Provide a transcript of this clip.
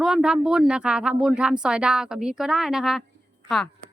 ร่วมทำบุญนะคะทำบุญทำสอยดาวกับนี้ก็ได้นะคะค่ะ